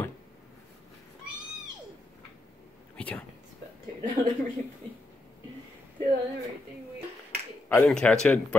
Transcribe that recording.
What are you doing? It's about tear down everything. Tear down everything. I didn't catch it, but.